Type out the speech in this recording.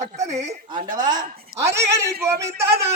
பக்தனே. ஆண்டவா. ஹரி ஹரி கோவிந்தா.